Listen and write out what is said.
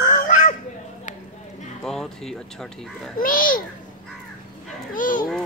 बहुत ही अच्छा ठीकरा है। दो।